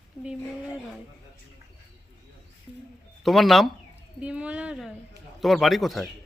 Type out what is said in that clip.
বিমলা রয়। তোমার নাম? বিমলা রয়। তোমার বাড়ি কোথায়?